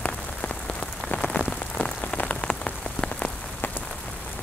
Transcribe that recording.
(no speech)